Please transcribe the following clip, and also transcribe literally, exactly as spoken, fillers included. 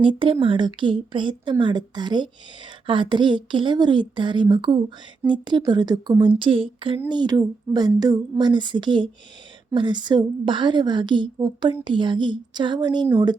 ನಿದ್ರೆ ಮಾಡೋಕ್ಕೆ ಪ್ರಯತ್ನ ಮಾಡುತ್ತಾರೆ. ಆದರೆ ಕೆಲವರು ಇದ್ದಾರೆ, ಮಗು ನಿದ್ರೆ ಬರೋದಕ್ಕೂ ಮುಂಚೆ ಕಣ್ಣೀರು ಬಂದು ಮನಸ್ಸಿಗೆ ಮನಸ್ಸು ಭಾರವಾಗಿ ಒಬ್ಬಂಟಿಯಾಗಿ ಚಾವಣಿ ನೋಡುತ್ತಾ.